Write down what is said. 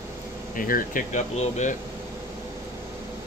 You hear it kicked up a little bit.